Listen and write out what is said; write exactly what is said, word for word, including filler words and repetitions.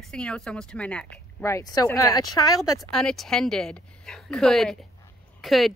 Next thing you know, it's almost to my neck. Right. So, uh, So, yeah. a child that's unattended could No way. could.